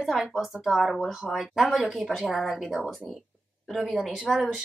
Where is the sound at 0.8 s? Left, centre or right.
Centre.